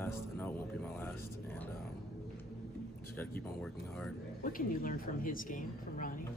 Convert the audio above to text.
I know it won't be my last, and just got to keep on working hard. What can you learn from his game, from Ronnie?